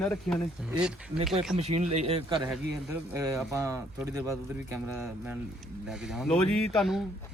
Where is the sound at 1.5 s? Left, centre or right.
Centre.